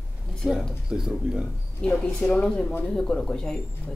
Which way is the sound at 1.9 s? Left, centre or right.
Centre.